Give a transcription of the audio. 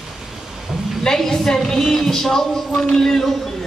ليس بي شوق للقيا.